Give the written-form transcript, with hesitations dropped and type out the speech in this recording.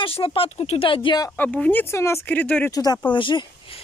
Лопатку туда, где обувница у нас в коридоре, туда положи.